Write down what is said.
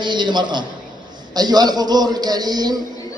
للمرأة. أيها الحضور الكريم.